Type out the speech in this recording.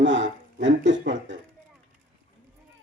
ನೆನಪಿಸ್ಕೊಳ್ತೇವೆ.